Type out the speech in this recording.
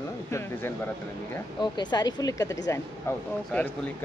ಈ ಥರ ಡಿಸೈನ್ ಬರುತ್ತೆ ನಿಮಗೆ. Okay, sari full ikat design. ಹೌದು, ಸ್ಯಾರಿ ಫುಲ್.